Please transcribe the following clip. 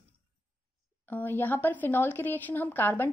यहाँ पर फिनॉल की रिएक्शन हम कार्बन